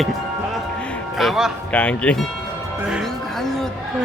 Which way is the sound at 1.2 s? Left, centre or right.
Centre.